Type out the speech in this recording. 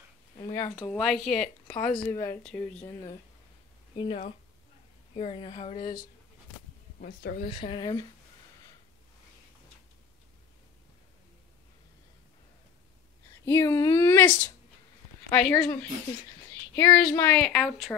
And we have to like it, positive attitudes, and the, you know, you already know how it is. I'm gonna throw this at him. You missed! Alright, here is my outro.